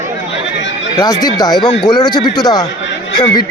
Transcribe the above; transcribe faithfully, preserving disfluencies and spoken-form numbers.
রাজদীপ দা এবং গোলে রয়েছে বিট্টু দা। বিট্টু।